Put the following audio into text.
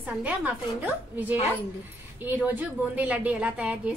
సంధ్య, మా ఫ్రెండ్ విజయ. ఈ రోజు బూందీ లడ్డు ఎలా తయారు